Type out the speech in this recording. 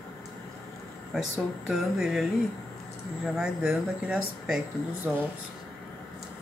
Vai soltando ele ali, já vai dando aquele aspecto dos ovos.